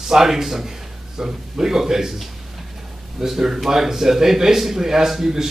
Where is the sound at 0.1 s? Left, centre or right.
Centre.